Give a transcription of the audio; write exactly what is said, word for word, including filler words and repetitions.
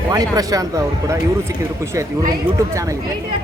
ವಾಣಿ ಪ್ರಶಾಂತ್ ಅವರು ಕೂಡ, ಇವರು ಸಿಕ್ಕಿದ್ರು, ಖುಷಿ ಆಯ್ತು. ಇವ್ರದ್ದು ಯೂಟ್ಯೂಬ್ ಚಾನಲ್ ಇದೆ.